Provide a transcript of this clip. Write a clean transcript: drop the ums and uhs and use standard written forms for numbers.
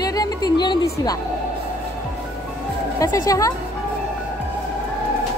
ଆମେ ତିନି ଜଣ ଦିଶିବା। ଚାହା।